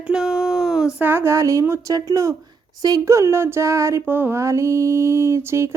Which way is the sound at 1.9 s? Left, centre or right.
Right.